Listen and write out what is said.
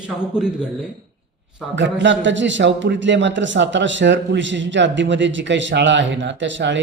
शाहूपुरीत घडले. घटना आत्ताची शाहूपुरीतली आहे, मात्र सातारा शहर पोलीस स्टेशनच्या हद्दीमध्ये जी काही शाळा आहे ना, त्या शाळेत.